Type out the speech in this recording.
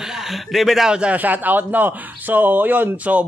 Di bitaw sa shout out, no. So, yun. So,